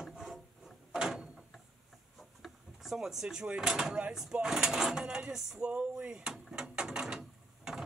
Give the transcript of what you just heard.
Somewhat situated in the right spot, and then I just slowly